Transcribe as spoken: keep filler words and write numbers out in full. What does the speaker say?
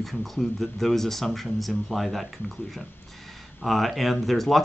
Conclude that those assumptions imply that conclusion. Uh, and there's lots